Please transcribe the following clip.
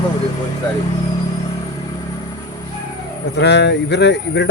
പോലീസുകാർ. എത്ര ഇവരുടെ?